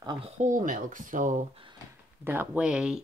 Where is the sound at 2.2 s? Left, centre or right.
Right.